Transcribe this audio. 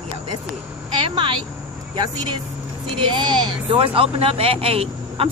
That's it. And Mike. Y'all see this? See this? Yes. Doors open up at 8. I'm